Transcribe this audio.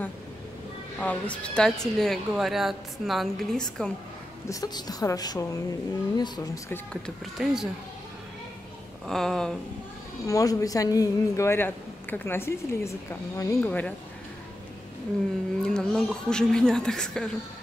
Воспитатели говорят на английском достаточно хорошо. Мне сложно сказать какую-то претензию. Может быть, они не говорят как носители языка, но они говорят не намного хуже меня, так скажем.